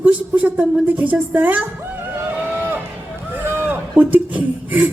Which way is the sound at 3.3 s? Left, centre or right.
Right.